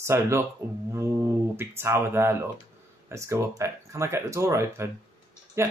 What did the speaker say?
So look, ooh, big tower there, look. Let's go up it. Can I get the door open? Yeah,